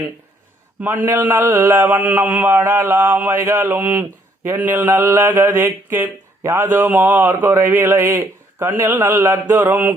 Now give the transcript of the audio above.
மண்ணில் நல்ல வண்ணம் வாழலாம் வைகலும் எண்ணில் நல்ல கதிக்கு யாதுமோர் குறைவிலை கண்ணில் நல்ல துரும்.